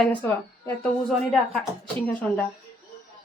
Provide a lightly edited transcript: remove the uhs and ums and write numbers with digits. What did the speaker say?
গেছো, এত ওজন এটা সিংহাসনটা।